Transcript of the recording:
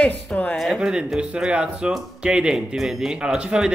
Questo è? È presente questo ragazzo che ha i denti, vedi? Allora, ci fa vedere.